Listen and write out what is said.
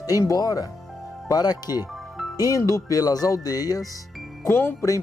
embora, para que, indo pelas aldeias, comprem